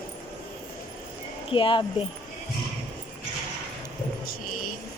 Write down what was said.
Kiabe. Okay.